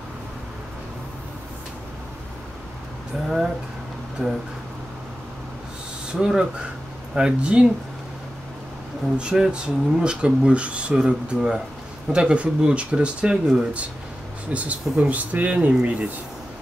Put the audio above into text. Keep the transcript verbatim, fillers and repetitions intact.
Так, так. сорок один. Получается немножко больше, сорок два. Вот так вот футболочка растягивается, если в спокойном состоянии мерить.